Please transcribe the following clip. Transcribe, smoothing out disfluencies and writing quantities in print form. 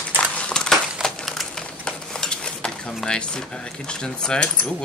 They come nicely packaged inside. Ooh,